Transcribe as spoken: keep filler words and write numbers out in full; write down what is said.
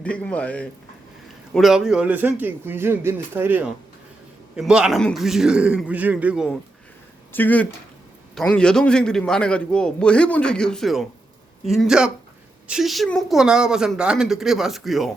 되구만. 우리 아버지가 원래 성격이 군시령 되는 스타일이에요. 뭐 안 하면 군시령 군시령 되고 지금 동 여동생들이 많아가지고 뭐 해본 적이 없어요. 인자 칠십 먹고 나와봐서는 라면도 끓여봤고요.